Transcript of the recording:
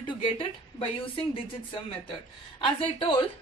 To get it by using digit sum method. As I told,